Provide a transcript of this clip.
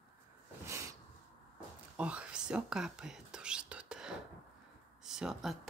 Ох, все капает уже тут. Все от.